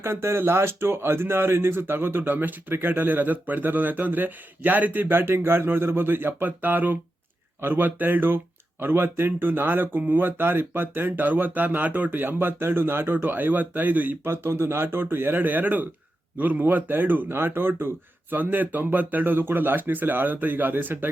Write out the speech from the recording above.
ಯಾಕಂತಂದ್ರೆ last 16 innings ತಗೋದು domestic cricket ಅಲ್ಲಿ ರಜತ್ ಪಾಟಿದಾರ್ ಆಯ್ತು ಅಂದ್ರೆ ಯಾವ ರೀತಿ ಬ್ಯಾಟಿಂಗ್ ಆಡ್ ನೋಡ್ತಿರ್ಬೋದು. 76, 62, 68, 4, 36, 28, 66 not out, 82 not out, 55, 21 not out, 2 2, 132 not out, 0 92. ಅದು ಕೂಡ ಲಾಸ್ಟ್ ಇನ್ನಿಂಗ್ಸ್ ಅಲ್ಲಿ ಆಡಂತ ಈಗ ರೀಸೆಂಟ್.